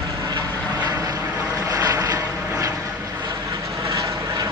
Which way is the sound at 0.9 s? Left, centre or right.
Right.